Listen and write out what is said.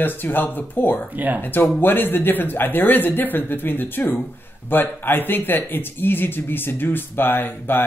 Us to help the poor. Yeah. And so what is the difference? There is a difference between the two, but I think that it's easy to be seduced by